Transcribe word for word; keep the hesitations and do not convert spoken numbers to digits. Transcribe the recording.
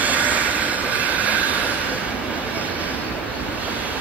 (no speech)